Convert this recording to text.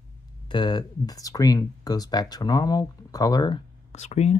The screen goes back to normal color screen.